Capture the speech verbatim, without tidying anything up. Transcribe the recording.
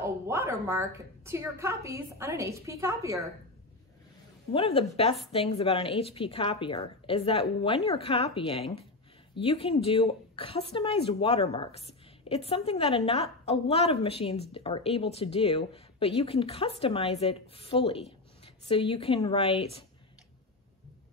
A watermark to your copies on an H P copier. One of the best things about an H P copier is that when you're copying, you can do customized watermarks. It's something that not a lot of machines are able to do, but you can customize it fully. So you can write